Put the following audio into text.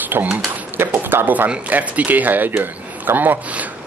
同大部分 FD 機係一樣。咁我。